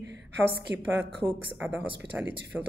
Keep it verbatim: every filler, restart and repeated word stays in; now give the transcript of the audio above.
Housekeeper, cooks, other hospitality field.